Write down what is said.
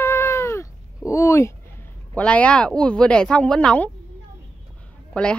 Ui, quả này à, ui vừa đẻ xong vẫn nóng. Quả này.